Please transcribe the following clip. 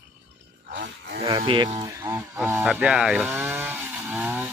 พี่เอก ตัดหญ้าอยู่